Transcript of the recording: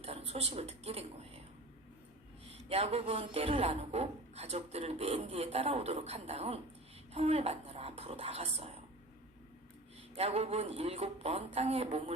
있다는 소식을 듣게 된 거예요. 야곱은 떼를 나누고 가족들을 맨 뒤에 따라오도록 한 다음 형을 만나러 앞으로 나갔어요. 야곱은 7번 땅에 몸을